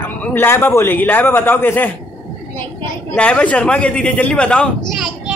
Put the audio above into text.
लाइबा बोलेगी, लाइबा बताओ कैसे? लाइबा शर्मा कैसी थी, जल्दी बताओ।